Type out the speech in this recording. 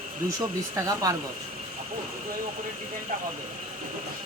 220 টাকা পার গজ। আপু, শুধু এই ওপরের ডিজাইনটা হবে।